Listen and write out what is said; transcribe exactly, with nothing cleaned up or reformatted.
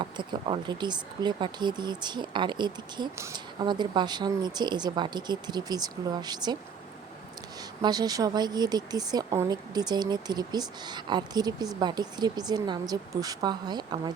আফতাকে already স্কুলে পাঠিয়ে দিয়েছি। আর এদিকে আমাদের বাসার নিচে এই যে বাটিকের থ্রি পিসগুলো আসছে, বাসায় সবাই গিয়ে দেখতেছে অনেক ডিজাইনের থ্রি পিস। আর three piece batik three পিসের নাম যে পুষ্পা হয় আমার।